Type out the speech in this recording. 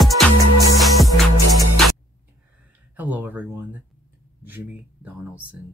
Hello everyone, Jimmy Donaldson.